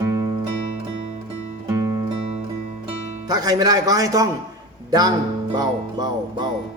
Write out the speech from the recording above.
ถ้าใครไม่ได้ก็ให้ท่องดังเบาเบาเบา